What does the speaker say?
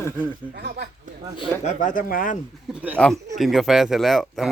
ไปไปทำงาน เอากินกาแฟเสร็จแล้วทำ